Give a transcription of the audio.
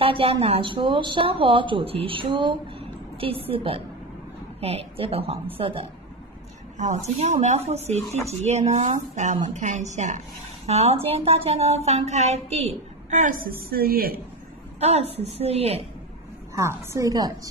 大家拿出生活主题书第四本，OK，这本黄色的。好，今天我们要复习第几页呢？来，我们看一下。好，今天大家呢翻开第24页，24页，好，是一个。